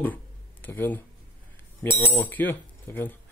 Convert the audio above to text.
Tá vendo? Minha mão aqui, ó, tá vendo?